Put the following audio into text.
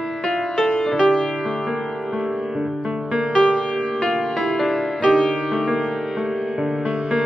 (no speech)